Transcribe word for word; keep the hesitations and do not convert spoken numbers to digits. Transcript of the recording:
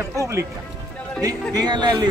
República. Díganle al